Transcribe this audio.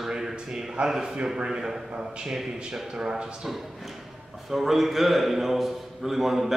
Raider team. How did it feel bringing a championship to Rochester? I felt really good. You know, it was really one of the best.